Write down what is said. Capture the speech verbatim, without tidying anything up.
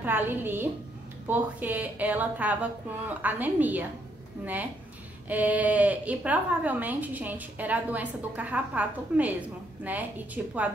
Pra Lili, porque ela tava com anemia, né? É, e provavelmente, gente, era a doença do carrapato mesmo, né? E tipo, a